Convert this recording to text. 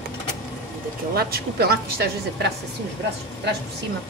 E daquele lado, desculpem lá que isto às vezes é braço assim, os braços por trás por cima.